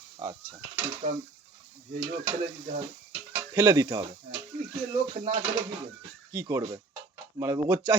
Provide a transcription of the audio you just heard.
আচ্ছা। ভেজেও ফেলে দিতে হবে। ফেলে দিতে হবে। হ্যাঁ, কি কে লোক না খেলে কি করবে? কি করবে, মানে ওর চাই।